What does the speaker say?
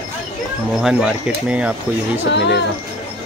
Mohan market में आपको यही सब मिलेगा।